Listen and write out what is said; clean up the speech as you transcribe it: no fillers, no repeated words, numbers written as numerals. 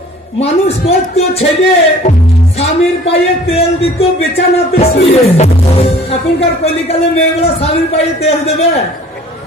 মানুষ করতো ছেলে, স্বামীর পায়ে তেল দিত বিছানাতে শুয়ে। এখনকার কলিকালে মেয়েগুলো স্বামীর পায়ে তেল দেবে?